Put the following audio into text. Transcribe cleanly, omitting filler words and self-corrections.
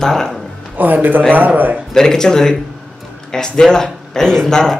Tentara. Oh, ada tentara ya? Dari kecil, dari SD lah, kayaknya jadi tentara.